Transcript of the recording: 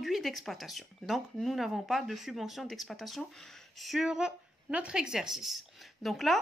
D'exploitation. Donc, nous n'avons pas de subvention d'exploitation sur notre exercice. Donc là,